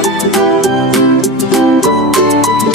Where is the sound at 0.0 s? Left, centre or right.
Centre.